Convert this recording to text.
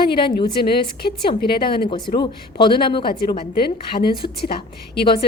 이란 요즘은 스케치 연필에 해당하는 것으로 버드나무 가지로 만든 가는 수치다. 이것을